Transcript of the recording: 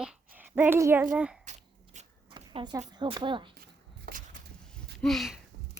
Блін. Я все схопила.